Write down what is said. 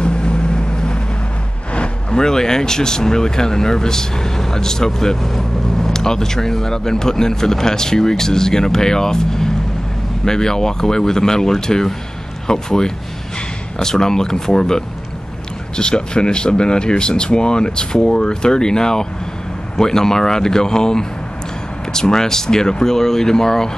I'm really anxious. I'm really kind of nervous. I just hope that all the training that I've been putting in for the past few weeks is going to pay off. Maybe I'll walk away with a medal or two. Hopefully. That's what I'm looking for, but just got finished. I've been out here since 1. It's 4:30 now. Waiting on my ride to go home. Get some rest. Get up real early tomorrow.